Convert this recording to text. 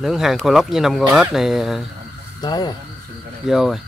Nướng hàng khô lóc với 5 con ếch này Tới rồi. Vô rồi.